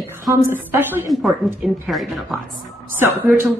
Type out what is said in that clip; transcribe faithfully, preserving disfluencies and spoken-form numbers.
Becomes especially important in perimenopause. So if we were to